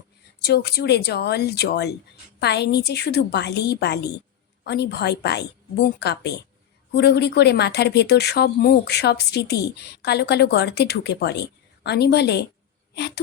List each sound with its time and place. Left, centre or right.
0.4 s speech: left